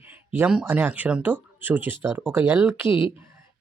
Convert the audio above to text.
ఎం అనే అక్షరంతో సూచిస్తారు. ఒక ఎల్కి.